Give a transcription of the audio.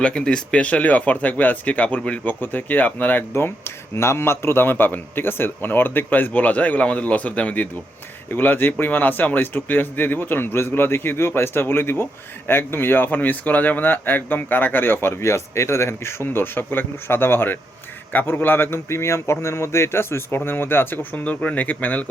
এগুলো কিন্তু specially offer থাকবে আজকে কাপড় বিডির পক্ষ থেকে, আপনারা একদম নামমাত্র দামে পাবেন, ঠিক আছে? মানে অর্ধেক প্রাইস বলা যায়। এগুলো আমাদের লসের দামে দিয়ে দিব। এগুলা যে পরিমাণ আছে আমরা স্টক ক্লিয়ারেন্স দিয়ে দিব। চলুন ড্রেসগুলো দেখিয়ে দিব, প্রাইসটা বলে দিব। একদম এই অফার মিস করা যাবে না, একদম কারাকারি অফার ভিউয়ার্স। এটা দেখেন কি সুন্দর, সবগুলো কিন্তু সাদা বাহারের কাপড়গুলো হবে একদম প্রিমিয়াম কটনের মধ্যে। এটা সুইস কটনের মধ্যে আছে, খুব সুন্দর করে নেকে প্যানেল।